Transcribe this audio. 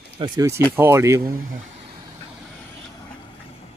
有少少似坡臉。